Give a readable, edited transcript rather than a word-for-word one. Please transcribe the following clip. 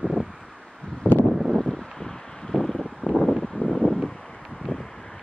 (no speech)